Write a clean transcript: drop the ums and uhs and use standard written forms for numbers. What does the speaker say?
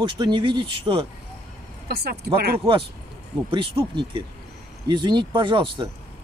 Вы что, не видите, что Посадки вокруг вас, ну, преступники? Извините, пожалуйста.